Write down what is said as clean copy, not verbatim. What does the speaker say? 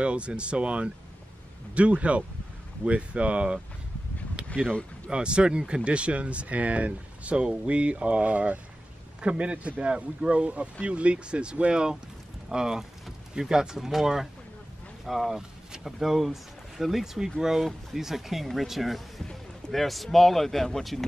And so on do help with certain conditions, and so we are committed to that. We grow a few leeks as well. We've got some more of those. The leeks we grow, these are King Richard. They're smaller than what you